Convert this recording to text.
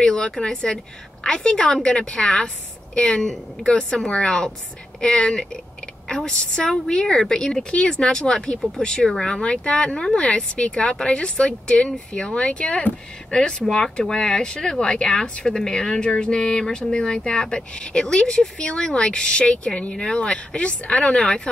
Look, and I said, I think I'm gonna pass and go somewhere else. And I was so weird, but you know, the key is not to let people push you around like that. Normally I speak up, but I just like didn't feel like it. I just walked away. I should have like asked for the manager's name or something like that, but it leaves you feeling like shaken, you know, like I don't know.